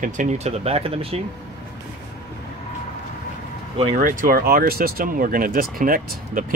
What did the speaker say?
Continue to the back of the machine. Going right to our auger system, we're going to disconnect the